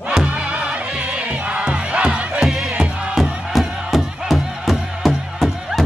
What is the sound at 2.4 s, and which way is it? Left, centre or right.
Music, centre.